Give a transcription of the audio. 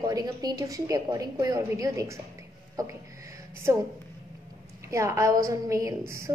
According, अपनी intuition के according कोई और वीडियो देख सकते हैं। Okay, so yeah, I was on mail. So.